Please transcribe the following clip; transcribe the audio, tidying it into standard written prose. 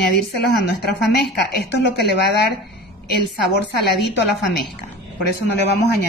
Añadírselos a nuestra fanesca. Esto es lo que le va a dar el sabor saladito a la fanesca. Por eso no le vamos a añadir.